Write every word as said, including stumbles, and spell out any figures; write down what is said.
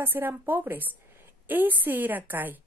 Eran pobres. Ese era Kai.